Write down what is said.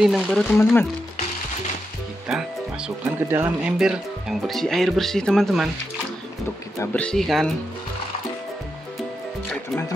Yang baru teman-teman. Kita masukkan ke dalam ember yang bersih air bersih teman-teman, untuk kita bersihkan. Oke teman-teman.